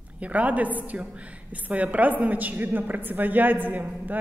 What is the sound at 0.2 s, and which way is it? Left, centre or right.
A woman's voice, right.